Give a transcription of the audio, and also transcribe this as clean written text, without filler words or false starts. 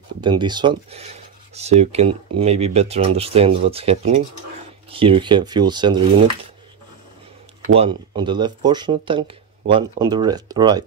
than this one, so you can maybe better understand what's happening. Here you have fuel sender unit, one on the left portion of the tank, one on the right.